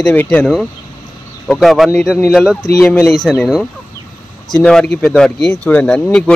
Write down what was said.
అయితే పెట్టాను. ఒక 1 లీటర్ నీళ్ళలో 3 ml వేసాను నేను, చిన్నవాడికి పెద్దవాడికి. చూడండి అన్ని.